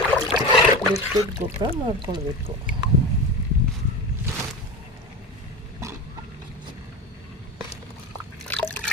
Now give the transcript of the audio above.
Liquid ಗೊಬ್ಬರ ಮಾಡಿಕೊಳ್ಬೇಕು.